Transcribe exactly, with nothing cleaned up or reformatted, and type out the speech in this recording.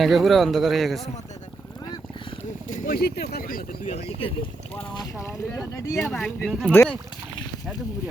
পুরো অন্ধকার হয়ে গেছে।